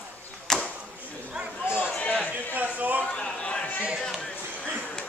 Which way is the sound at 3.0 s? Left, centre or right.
Left.